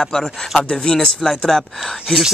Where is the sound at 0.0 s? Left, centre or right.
Centre.